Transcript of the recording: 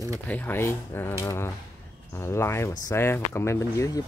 Nếu mà thấy hay like và share và comment bên dưới giúp.